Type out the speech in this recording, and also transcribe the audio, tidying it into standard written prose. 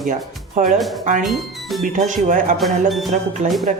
घ्या. हळद आणि मिठाशिवाय आपण याला दुसरा कुठलाही प्रकार.